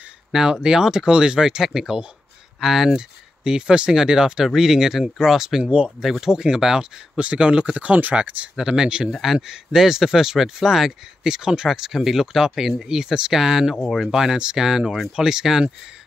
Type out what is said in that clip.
Now, the article is very technical, and the first thing I did after reading it and grasping what they were talking about was to go and look at the contracts that are mentioned. And there's the first red flag. These contracts can be looked up in Etherscan or in Binance Scan or in Polyscan.